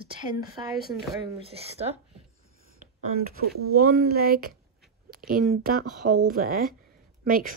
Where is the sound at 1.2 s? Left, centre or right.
Centre.